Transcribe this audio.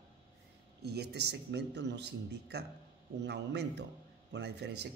Y este segmento nos indica un aumento, con la diferencia.